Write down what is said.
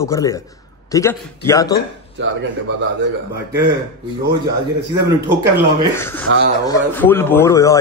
ठोकर लिया, ठीक है, या तो 4 घंटे बाद आ जाएगा। बट कोई वो जहाज ਜਿਹੜਾ सीधा मैंने ठोकर लावे। हाँ, वो फुल बोर होया।